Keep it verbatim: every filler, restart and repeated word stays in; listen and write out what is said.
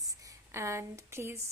And please.